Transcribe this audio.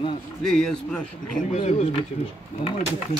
Ле, я спрашиваю, какие.